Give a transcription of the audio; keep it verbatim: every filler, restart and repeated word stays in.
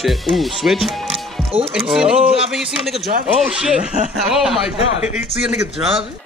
Shit. Ooh, switch. Oh, and you see a nigga driving? You see a nigga driving? Oh shit! Oh my god! You see a nigga driving?